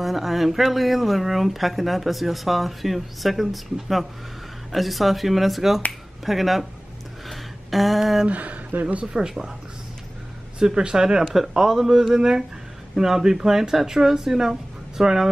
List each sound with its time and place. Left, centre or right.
0.0 s speech: centre
7.2 s a sound: centre
8.3 s a woman's voice: right
9.1 s speech: centre
10.6 s speech: centre